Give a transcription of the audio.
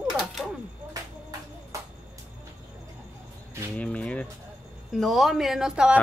Razón. Sí, mire. No, mire, no estaba.